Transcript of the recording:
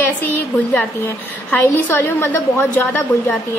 कैसे ये घुल जाती हैं। हाईली सॉल्युबल मतलब बहुत ज़्यादा घुल जाती हैं।